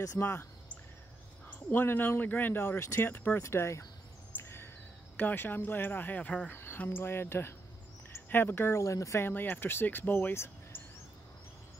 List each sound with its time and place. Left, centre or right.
0.2 s speech: left
1.5 s speech: left
3.4 s speech: left
4.4 s a sound: left
5.1 s speech: left
6.5 s a sound: left
6.8 s speech: left
9.2 s speech: left